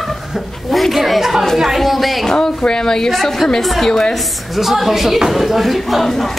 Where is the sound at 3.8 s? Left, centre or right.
Centre.